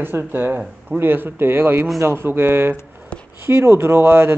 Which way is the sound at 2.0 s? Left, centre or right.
Right.